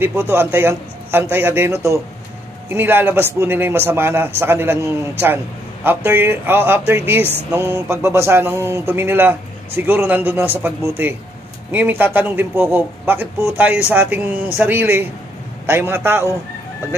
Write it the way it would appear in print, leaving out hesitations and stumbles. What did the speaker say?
Po to, anti-adeno to, inilalabas po nila yung masama na sa kanilang tiyan. After this, nung pagbabasa ng dumi nila, siguro nandun na sa pagbuti. Ngayon may tatanong din po ako, bakit po tayo sa ating sarili, tayo mga tao, pag